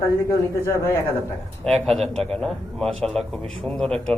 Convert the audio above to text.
যদি কেউ নিতে চায় ভাই 1000 টাকা। 1000 টাকা না? মাশাআল্লাহ, খুবই সুন্দর একটা।